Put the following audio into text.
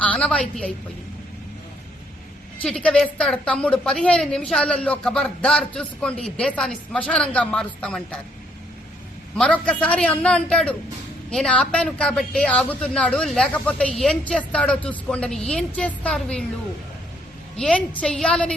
ఆనవాయితీ అయిపోయింది. చిటిక వేస్తాడు తమ్ముడు, 15 నిమిషాలలో ఖబర్దార్ చూసుకోండి, ఈ దేశాన్ని శ్మశానంగా మారుస్తామంటారు. మరొక్కసారి అన్న అంటాడు, నేను ఆపాను కాబట్టే ఆగుతున్నాడు, లేకపోతే ఏం చేస్తాడో చూసుకోండి అని. ఏం చేస్తారు వీళ్ళు? ఏం చెయ్యాలని?